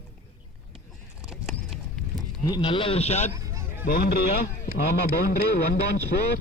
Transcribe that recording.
நல்ல ஒரு ஷாட். பவுண்டரியா? ஆமா, பவுண்டரி. 1 bounce 4.